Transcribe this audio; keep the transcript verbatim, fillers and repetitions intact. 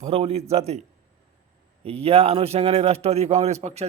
भरवली जाते. या अनुषंगाने राष्ट्रवादी काँग्रेस पक्षाचे.